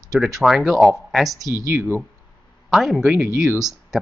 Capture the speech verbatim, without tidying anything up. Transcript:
to the triangle of S T U, I am going to use the